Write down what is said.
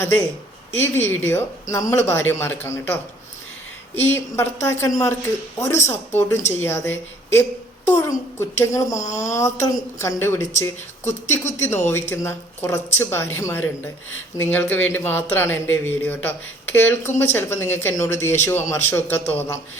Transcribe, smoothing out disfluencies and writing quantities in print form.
അതെ, ഈ വീഡിയോ നമ്മൾ ഭാര്യമാർക്കാണ് കേട്ടോ. ഈ ഭർത്താക്കന്മാർക്ക് ഒരു സപ്പോർട്ടും ചെയ്യാതെ എപ്പോഴും കുറ്റങ്ങൾ മാത്രം കണ്ടുപിടിച്ച് കുത്തി കുത്തി നോവിക്കുന്ന കുറച്ച് ഭാര്യമാരുണ്ട്. നിങ്ങൾക്ക് വേണ്ടി മാത്രമാണ് എന്റെ വീഡിയോ കേട്ടോ. കേൾക്കുമ്പോൾ ചിലപ്പോൾ നിങ്ങൾക്ക് എന്നോട് ദേഷ്യവും അമർഷവും ഒക്കെ തോന്നാം.